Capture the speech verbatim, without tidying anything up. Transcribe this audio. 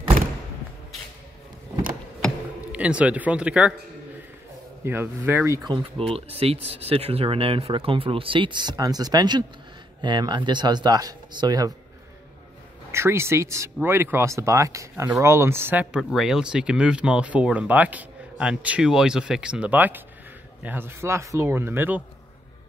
Inside the front of the car, you have very comfortable seats. Citroens are renowned for their comfortable seats and suspension, um, and this has that. So you have three seats right across the back, and they're all on separate rails, so you can move them all forward and back, and two Isofix in the back. It has a flat floor in the middle.